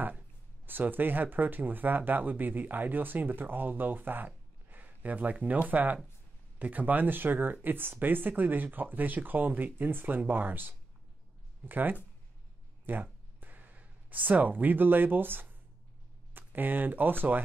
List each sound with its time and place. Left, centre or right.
0.7 s speech: right
12.8 s a sound: right
16.3 s speech: right